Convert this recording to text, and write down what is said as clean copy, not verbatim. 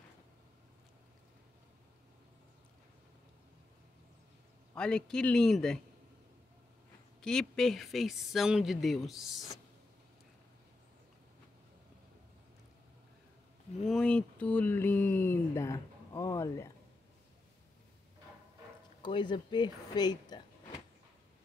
Olha que linda. Que perfeição de Deus. Muito linda. Olha. Coisa perfeita.